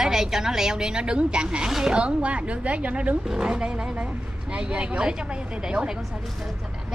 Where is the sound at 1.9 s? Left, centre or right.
Right.